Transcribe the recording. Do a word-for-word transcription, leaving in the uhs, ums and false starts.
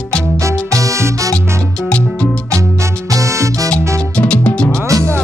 Anda.